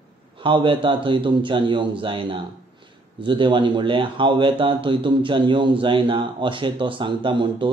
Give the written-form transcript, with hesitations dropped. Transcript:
हांव वेता थंय तुमच्यान येवंक जायना. जुदेवांनी म्हणलें, हांव वेता थंय तुमच्यान येवंक जायना अशें तो सांगता म्हणटच.